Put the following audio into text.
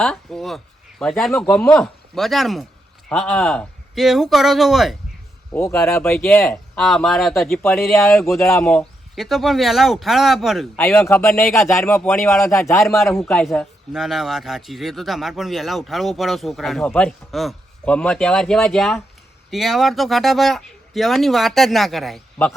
ઓહો. બજારમાં ગમો? બજારમાં. હા. તે શું કરો છો હોય? ઓ કરે ભાઈ કે આ અમારા તો હજી પડી રહ્યા હોય ગોદડામાં. એ તો પણ વહેલા ઉઠાડવા પડે. આ ખબર નહીં કે આ ઝાડમાં પાણી વાળો થાય, ઝાડ મારે હુકાય છે. ના ના, વાત સાચી છે. એ તો તમારે પણ વહેલા ઉઠાડવો પડે છોકરાને. ભર. હા. ગમમાં તહેવાર કેવા જ્યાં? તહેવાર તો ખાટા ભાઈ, તહેવારની વાત જ ના કરાય. બકા.